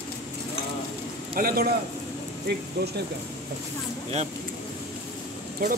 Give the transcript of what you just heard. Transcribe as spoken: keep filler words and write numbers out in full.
अला थोड़ा एक दो स्टेप का थोड़ा।